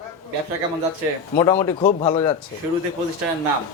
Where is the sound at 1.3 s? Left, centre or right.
Centre.